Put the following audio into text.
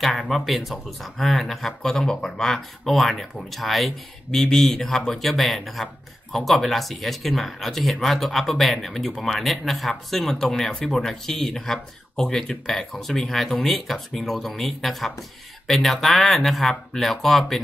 การณ์ว่าเป็น 2035 นะครับ ก็ต้องบอกก่อนว่าเมื่อวานเนี่ยผมใช้ BB นะครับ Bollinger Band นะครับของกรอบเวลา 4H ขึ้นมา เราจะเห็นว่าตัว upper band เนี่ยมันอยู่ประมาณนี้นะครับ ซึ่งมันตรงแนว Fibonacci นะครับ 61.8 ของ swing high ตรงนี้กับ swing low ตรงนี้นะครับ เป็นแนวต้านนะครับ แล้วก็เป็น